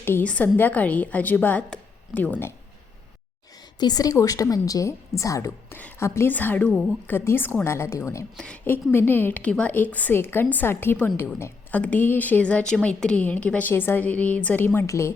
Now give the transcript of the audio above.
ती संध्याकाळी अजिबात देऊ नये. तिसरी गोष्ट म्हणजे झाडू. आपली झाडू कधीच कोणाला देऊ नये. एक मिनिट किंवा एक सेकंडसाठी पण देऊ नये. अगदी शेजारची मैत्रीण किंवा शेजारी जरी म्हटले.